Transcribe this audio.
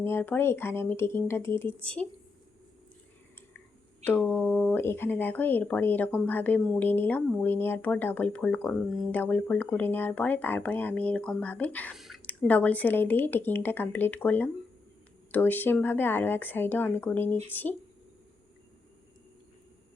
নেওয়ার পরে এখানে আমি টেকিংটা দিয়ে দিচ্ছি। তো এখানে দেখো, এরপরে এরকমভাবে মুড়ে নিলাম। মুড়ে নেওয়ার পর ডাবল ফোল্ড করে নেওয়ার পরে তারপরে আমি এরকমভাবে ডবল সেলাই দিয়ে টেকিংটা কমপ্লিট করলাম। তো সেমভাবে আরও এক সাইডেও আমি করে নিচ্ছি।